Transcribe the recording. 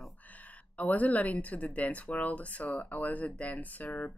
I was a lot into the dance world, so I was a dancer.